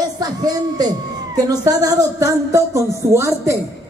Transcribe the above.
Esa gente que nos ha dado tanto con su arte.